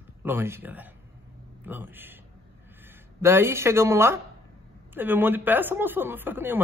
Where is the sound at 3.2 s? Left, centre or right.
Centre.